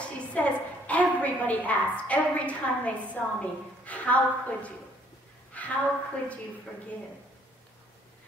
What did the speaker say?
She says, everybody asked every time they saw me, how could you? How could you forgive?